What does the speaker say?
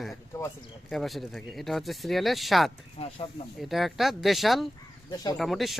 Capacity থাকে। Capacity থাকে। এটা হচ্ছে সিরিয়ালের 7। হ্যাঁ, 7 নম্বর। এটা একটা দেশাল, দেশাল। মোটামুটি।